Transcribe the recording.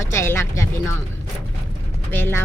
ใจรักจ้ะพี่น้อง เวลา